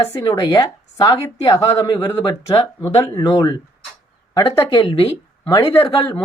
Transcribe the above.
அரசினுடைய சாகித்ய அகாதமி விருது பெற்ற முதல் நூல். அடுத்த கேள்வி, மனிதர்கள்.